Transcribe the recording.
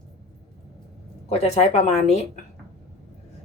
ก็จะใช้ประมาณนี้